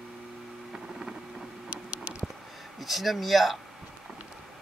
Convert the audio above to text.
一宮。